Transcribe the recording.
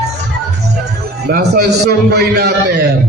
Nasa sumboy natin?